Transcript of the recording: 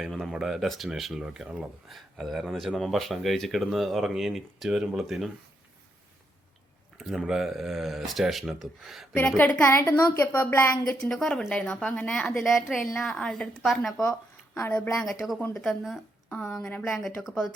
നമ്മുടെ ഡെസ്റ്റിനേഷനിലൊക്കെയാണ് ഉള്ളത്. അത് കാരണം എന്ന് വെച്ചാൽ നമ്മൾ ഭക്ഷണം കഴിച്ച് കിടന്ന് ഉറങ്ങി എണീറ്റ് വരുമ്പോഴത്തേനും നമ്മുടെ സ്റ്റേഷനെത്തും. പിന്നെ കെടുക്കാനായിട്ട് നോക്കിയപ്പോൾ ബ്ലാങ്കറ്റിന്റെ കുറവുണ്ടായിരുന്നു. അപ്പോൾ അങ്ങനെ അതിലെ ട്രെയിനിലെ ആളുടെ അടുത്ത് പറഞ്ഞപ്പോൾ ആള് ബ്ലാങ്കറ്റൊക്കെ കൊണ്ടു തന്ന് അങ്ങനെ ബ്ലാങ്കറ്റൊക്കെ പുതച്ച്.